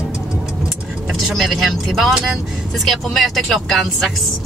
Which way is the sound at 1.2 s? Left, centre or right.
Centre.